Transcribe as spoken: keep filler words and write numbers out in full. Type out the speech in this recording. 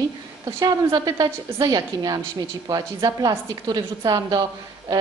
To chciałabym zapytać, za jakie miałam śmieci płacić? Za plastik, który wrzucałam do